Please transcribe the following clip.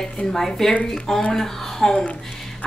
In my very own home.